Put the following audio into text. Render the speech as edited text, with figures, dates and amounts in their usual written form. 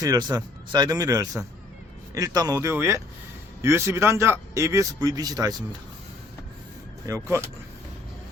열선, 사이드미러 열선, 1단 오디오에 USB 단자, ABS, VDC 다 있습니다. 에어컨.